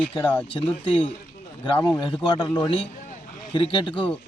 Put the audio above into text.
ఇక్కడ చందుర్తి గ్రామం హెడ్ క్వార్టర్లోని క్రికెట్కు